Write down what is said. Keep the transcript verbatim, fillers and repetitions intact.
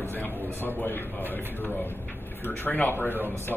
Example, the subway, uh, if you're a, if you're a train operator on the subway,